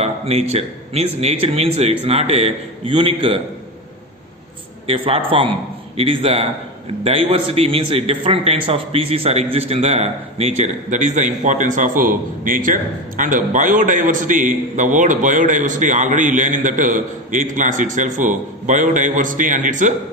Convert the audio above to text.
Nature means it's not a unique a platform. It is the diversity, means different kinds of species are exist in the nature. That is the importance of nature. And biodiversity, the word biodiversity already you learn in that 8th class itself. Biodiversity and its